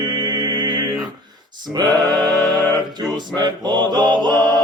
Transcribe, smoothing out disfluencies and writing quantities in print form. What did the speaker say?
Смертю смерть подолав.